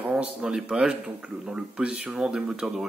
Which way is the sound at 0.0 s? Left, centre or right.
Right.